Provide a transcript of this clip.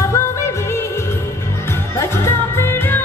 मेरी बजता।